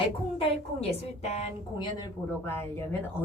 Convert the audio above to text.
알콩달콩 예술단 공연을 보러 가려면.